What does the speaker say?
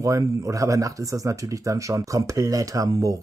Räumen oder bei Nacht ist das natürlich dann schon kompletter Murks.